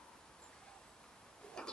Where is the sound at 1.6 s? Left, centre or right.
Centre.